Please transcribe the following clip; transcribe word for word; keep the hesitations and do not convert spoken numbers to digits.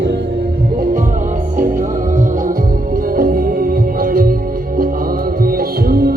ઉપાસના નહીં મળે આવી.